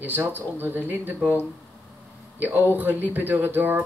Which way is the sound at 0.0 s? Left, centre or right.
Right.